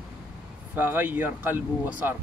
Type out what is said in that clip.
فغير قلبه وصار.